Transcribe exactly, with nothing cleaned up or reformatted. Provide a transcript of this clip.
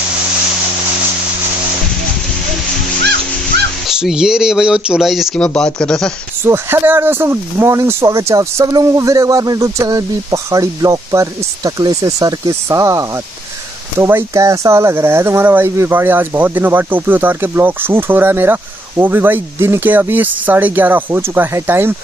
सो ये रही भाई वो चौलाई जिसकी मैं बात कर रहा था। सो हेलो यार दोस्तों, गुड मॉर्निंग, स्वागत है आप सब लोगों को फिर एक बार मेरे यूट्यूब चैनल भी पहाड़ी ब्लॉग पर इस टकले से सर के साथ। तो भाई कैसा लग रहा है तुम्हारा भाई भी पहाड़ी? आज बहुत दिनों बाद टोपी उतार के ब्लॉग शूट हो रहा है मेरा, वो भी भाई दिन के अभी साढ़े ग्यारह हो चुका है टाइम।